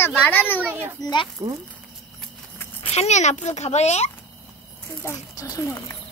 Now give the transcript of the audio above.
말하는 것 같은데? 응? 화면 앞으로 가볼래요? 일단 잠시만요.